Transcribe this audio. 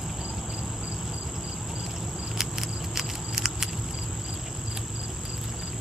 (no speech)